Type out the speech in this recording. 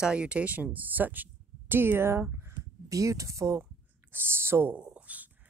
Salutations, such dear, beautiful souls.